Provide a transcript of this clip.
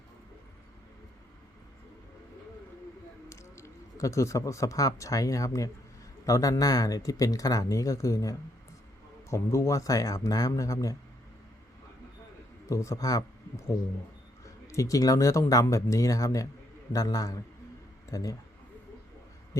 ก็คือสภาพใช้นะครับเนี่ย แล้วด้านหน้าเนี่ยที่เป็นขนาดนี้ก็คือเนี่ย ผมดูว่าใส่อาบน้ำนะครับเนี่ย ดูสภาพโอ้โห จริงๆแล้วเนื้อต้องดำแบบนี้นะครับเนี่ยด้านล่าง แต่เนี่ย